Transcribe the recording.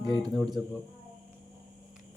ഗേറ്റിൽ നിന്ന് പിടിച്ചപ്പോൾ.